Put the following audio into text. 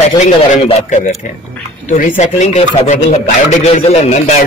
Recycling के बारे में बात कर रहे थे, तो रिसाइकलिंग के फेवरेबल है बायोडिग्रेडेबल और नॉन।